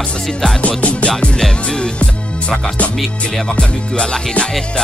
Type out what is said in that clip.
Sitä, et voi tuntea ylevyyttä. Rakasta Mikkeliä, vaikka nykyään lähinnä ehtää.